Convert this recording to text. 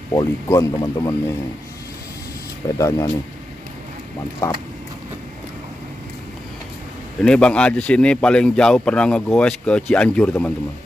Polygon teman-teman nih sepedanya nih, mantap. Ini Bang Ajis ini paling jauh pernah ngegoes ke Cianjur teman-teman.